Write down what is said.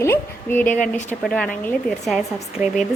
Video കണ്ട് ഇഷ്ടപ്പെടുവാണെങ്കിൽ തീർച്ചയായും സബ്സ്ക്രൈബ് ചെയ്ത്.